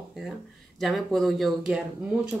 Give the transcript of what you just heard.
¿Verdad? Ya me puedo yo guiar mucho.